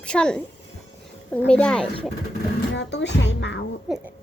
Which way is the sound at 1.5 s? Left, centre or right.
Centre.